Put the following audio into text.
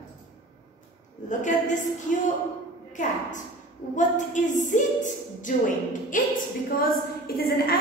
Look at this cute cat. What is it doing? It, because it is an